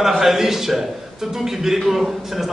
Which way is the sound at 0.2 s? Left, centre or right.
Centre.